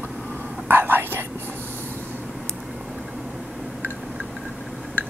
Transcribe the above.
I like it.